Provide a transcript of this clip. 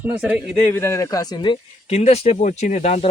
సరే ఇదే విధంగా కాసింది. కింద స్టెప్ వచ్చింది. దాని తర్వాత.